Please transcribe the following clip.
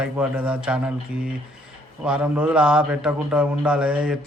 పడ్డదా ఛానల్కి? వారం రోజులు పెట్టకుండా ఉండాలి.